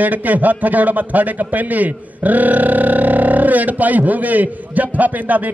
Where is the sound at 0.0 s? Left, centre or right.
Right.